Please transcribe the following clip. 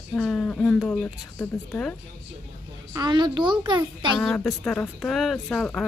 10 dollar chiqdi bizda. А оно долго стоит? Biz tarafda sal.